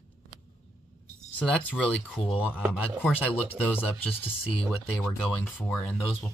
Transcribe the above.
So that's really cool. Of course, I looked those up just to see what they were going for, and those will